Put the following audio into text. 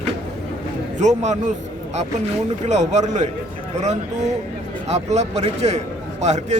जो माणूस आपण निवडणुकीला उभारलोय, परंतु आपला परिचय भारतीय.